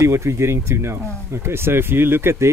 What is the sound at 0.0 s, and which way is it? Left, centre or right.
Speech, right.